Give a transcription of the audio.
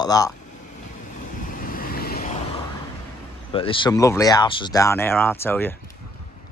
That. But there's some lovely houses down here, I tell you.